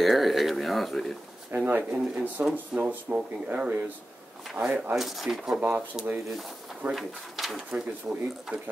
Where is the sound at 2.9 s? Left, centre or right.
Right.